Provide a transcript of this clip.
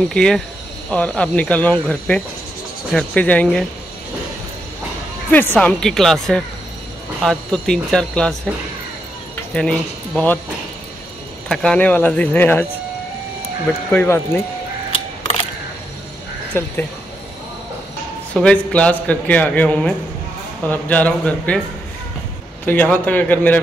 किए और अब निकल रहा हूँ घर पे। घर पे जाएंगे, फिर शाम की क्लास है। आज तो 3-4 क्लास है, यानी बहुत थकाने वाला दिन है आज, बट कोई बात नहीं, चलते हैं। So guys, class करके आ गया हूँ मैं और अब जा रहा हूँ घर पे। तो यहाँ तक अगर मेरा